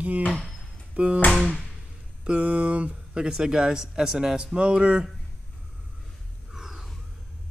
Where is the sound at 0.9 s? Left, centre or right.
Right.